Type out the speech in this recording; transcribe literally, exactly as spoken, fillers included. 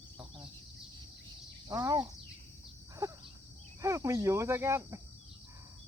เอา ไม่อยู่ซะงั้น